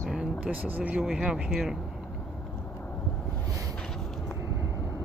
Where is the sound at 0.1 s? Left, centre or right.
Centre.